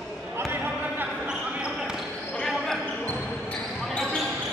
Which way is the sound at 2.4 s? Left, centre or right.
Centre.